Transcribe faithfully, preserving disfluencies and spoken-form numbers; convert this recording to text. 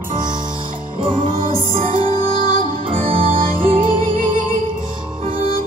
幼い。